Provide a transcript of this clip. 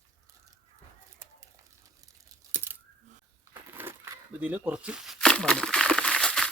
ഇതിൽ കുറച്ച് മണ്ണ്.